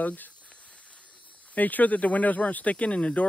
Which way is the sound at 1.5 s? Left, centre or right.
Left.